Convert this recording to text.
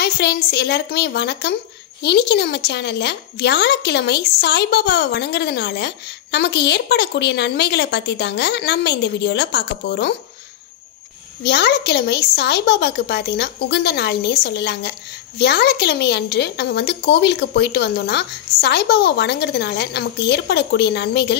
Hi friends, எல்லாருக்குமே வணக்கம். இன்னைக்கு நம்ம சேனலில் வியாழக்கிழமை சாய்பாபாவை வணங்குறதுனால நமக்கு ஏற்படக்கூடிய நன்மைகளை பற்றி தாங்க நம்ம இந்த வீடியோவில் பார்க்க போகிறோம். வியாழக்கிழமை சாய்பாபாவுக்கு பார்த்தீங்கன்னா உகந்த நாள்னே சொல்லலாங்க. வியாழக்கிழமை அன்று நம்ம கோவிலுக்கு போயிட்டு வந்தோம்னா சாய்பாபா வணங்குறதுனால நமக்கு ஏற்படக்கூடிய நன்மைகள்